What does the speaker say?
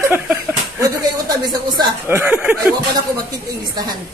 Wa kay utang bisag usa. Ay wa pa na ko makita ang listahan.